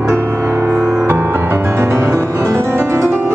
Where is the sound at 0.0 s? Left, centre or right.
Right.